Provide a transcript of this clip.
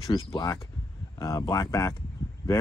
Chartreuse black, blackback.